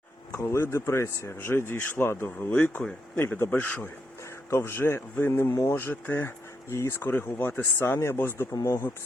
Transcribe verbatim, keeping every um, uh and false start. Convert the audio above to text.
Коли депресія вже дійшла до великої, або до большої, то вже ви не можете її скоригувати самі або з допомогою.